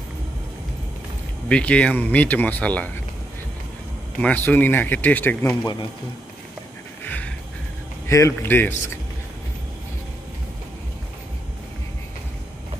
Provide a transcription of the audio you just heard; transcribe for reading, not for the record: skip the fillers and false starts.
BKM meat मसाला मासु निना के test एकदम बनत। Help desk.